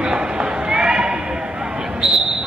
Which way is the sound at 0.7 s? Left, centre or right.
Right.